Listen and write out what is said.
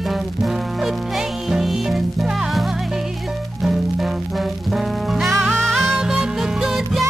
With pain and strife. Now that the good